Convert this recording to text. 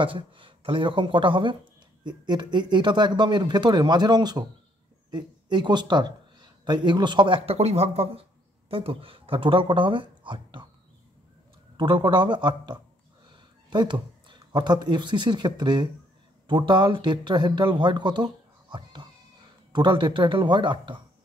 আছে, তাহলে এরকম কটা হবে? এইটা তো একদম এর ভেতরের মাঝের অংশ এই কোষটার, তাই এগুলো সব একটা করেই ভাগ পাবে, তাই তো? তার টোটাল কটা হবে? 8টা। টোটাল কটা হবে? 8টা, তাই তো? অর্থাৎ এফসিসির ক্ষেত্রে total tetrahedral void কত? 8টা। Total tetrahedral void 8টা।